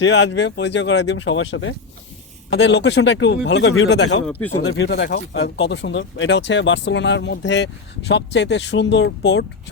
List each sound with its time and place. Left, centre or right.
0.0 s speech: left